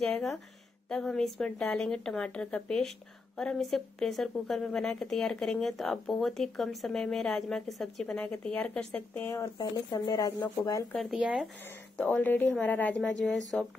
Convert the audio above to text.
जाएगा तब हम इसमें डालेंगे टमाटर का पेस्ट और हम इसे प्रेशर कुकर में बना के तैयार करेंगे। तो आप बहुत ही कम समय में राजमा की सब्जी बना के तैयार कर सकते हैं। और पहले से हमने राजमा को उबाल कर दिया है, तो ऑलरेडी हमारा राजमा जो है सॉफ्ट।